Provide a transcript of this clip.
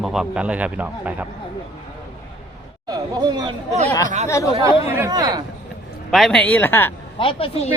มาพร้อมกันเลยครับพี่น้องไปครับ ไปแม่อีละ ไปไปสี่